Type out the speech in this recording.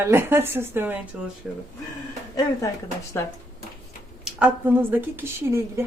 Süslemeye çalışıyorum. Evet arkadaşlar. Aklınızdaki kişiyle ilgili.